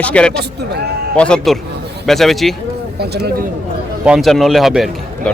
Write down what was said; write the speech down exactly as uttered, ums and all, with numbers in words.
Carat পঁচাত্তর, বেচাবেচি পঞ্চান্ন হলে হবে আর কি।